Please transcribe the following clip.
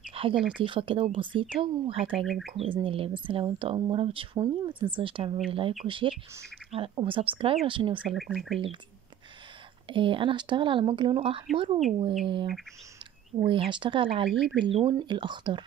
حاجة لطيفة كده وبسيطة وهتعجبكم بإذن الله. بس لو انتوا أول مرة بتشوفوني ما تنسوش تعملوا لي like و share و subscribe عشان يوصل لكم كل جديد. أنا هشتغل على mug لونه أحمر وهشتغل عليه باللون الأخضر.